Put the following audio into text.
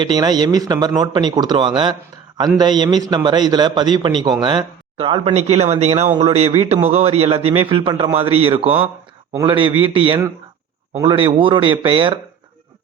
கேட்டிங்கன்னா EMIS number note பண்ணி கொடுத்துருவாங்க. அந்த எமிஸ் நம்பரை இதில் பதிவு பண்ணிக்கோங்க. ஸ்க்ரால் பண்ணி கீழே வந்தீங்கன்னா உங்களுடைய வீட்டு முகவரி எல்லாத்தையுமே ஃபில் பண்ணுற மாதிரி இருக்கும். உங்களுடைய வீட்டு எண், உங்களுடைய ஊருடைய பெயர்,